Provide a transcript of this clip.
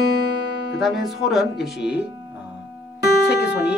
그 다음에 솔은 역시 새끼손이.